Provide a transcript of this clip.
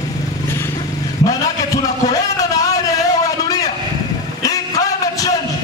Maanake tunakoenda na hali ya hewa ya dunia, hii climate change.